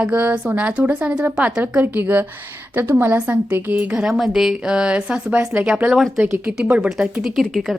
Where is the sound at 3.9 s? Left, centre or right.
Centre.